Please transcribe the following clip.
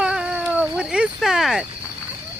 What is that?